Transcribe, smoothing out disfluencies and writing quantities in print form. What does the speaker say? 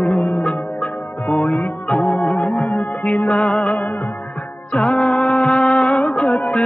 कोई फूल खिला चाहत।